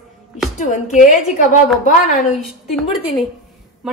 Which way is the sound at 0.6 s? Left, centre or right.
Centre.